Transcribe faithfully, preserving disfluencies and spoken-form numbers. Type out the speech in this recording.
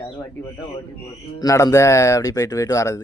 வண்டி போட்டால் ஓட்டி போட்டு நடந்த அப்படி போயிட்டு போயிட்டு வர்றது.